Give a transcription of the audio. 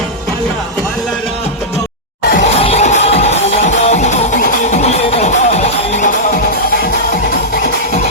आला आला.